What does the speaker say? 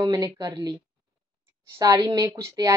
वो मैंने कर ली। साड़ी में कुछ तैयार।